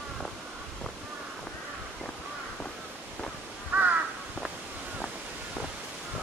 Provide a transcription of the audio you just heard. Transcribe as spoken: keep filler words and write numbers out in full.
(no speech)